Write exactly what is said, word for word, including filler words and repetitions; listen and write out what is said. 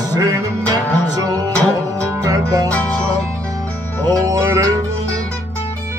Sentimental, old man Bonsock, or whatever.